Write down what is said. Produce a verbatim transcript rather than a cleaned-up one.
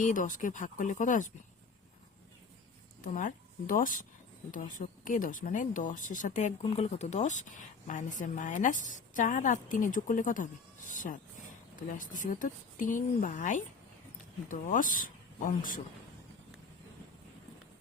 দশকে ভাগ করলে কত আসবে তোমার? দশ। দশককে দশ, মানে দশের সাথে এক গুণ করলে কত? দশ। মাইনাসে মাইনাস, চার আর তিনে যোগ করলে কত হবে? সাত। তাহলে আসতেছে কত? তিন বাই দশ অংশ।